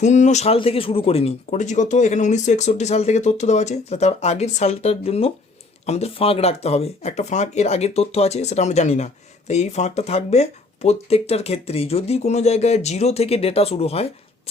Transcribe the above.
0 সাল থেকে শুরু করিনি, করেছি কত? এখানে 1961 সাল থেকে তথ্য দেওয়া আছে, তাহলে তার আগের সালটার জন্য আমাদের ফাঁক রাখতে হবে। একটা ফাঁক এর আগের তথ্য আছে, সেটা আমরা জানি না, তাই এই ফাঁকটা থাকবে প্রত্যেকটার ক্ষেত্রেই। যদি কোনো জায়গায় 0 থেকে ডেটা শুরু হয়।